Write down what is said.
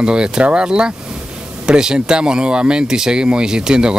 De destrabarla. Presentamos nuevamente y seguimos insistiendo con